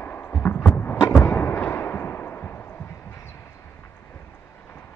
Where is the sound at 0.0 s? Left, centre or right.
Left.